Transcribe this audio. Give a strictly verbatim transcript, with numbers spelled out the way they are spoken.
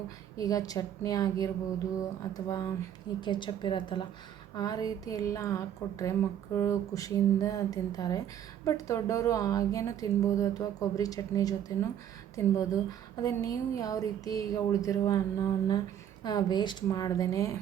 ಈಗ ಚಟ್ನಿ ಆಗಿರ್ಬೋದು ಅಥವಾ ಈ ಕೆಚಪ್ ಇರತ್ತಲ್ಲ, ಆ ರೀತಿ ಎಲ್ಲ ಹಾಕ್ಕೊಟ್ರೆ ಮಕ್ಕಳು ಖುಷಿಯಿಂದ ತಿಂತಾರೆ. ಬಟ್ ದೊಡ್ಡವರು ಹಾಗೇನೂ ತಿನ್ಬೋದು ಅಥವಾ ಕೊಬ್ಬರಿ ಚಟ್ನಿ ಜೊತೆಯೂ ತಿನ್ಬೋದು. ಅದೇ ನೀವು ಯಾವ ರೀತಿ ಈಗ ಉಳಿದಿರುವ ಅನ್ನವನ್ನು ವೇಸ್ಟ್ ಮಾಡ್ದೇ.